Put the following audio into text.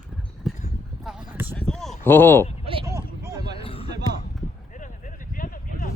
오.